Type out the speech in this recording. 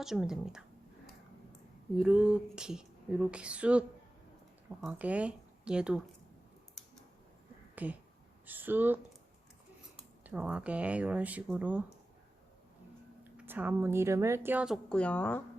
주면 됩니다. 이렇게 쑥 들어가게, 얘도 이렇게 쑥 들어가게 이런 식으로 자간문 이름을 끼워줬고요.